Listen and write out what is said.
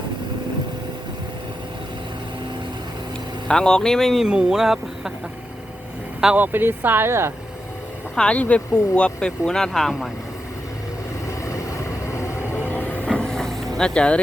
ทางออกนี่ไม่มีหมูนะครับ ทางออกไปดีไซน์ด้วยหาที่ไปปูครับไปปูหน้าทางใหม่ น่าจะ